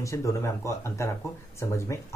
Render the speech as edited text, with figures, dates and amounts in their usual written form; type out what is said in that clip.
दोनों में हमको अंतर आपको समझ में।